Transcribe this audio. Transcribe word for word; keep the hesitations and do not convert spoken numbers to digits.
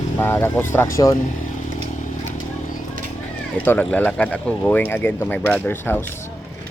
Mga ka-construction, ito, naglalakad ako going again to my brother's house.